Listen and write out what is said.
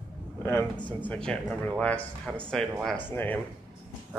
And since I can't remember how to say the last name,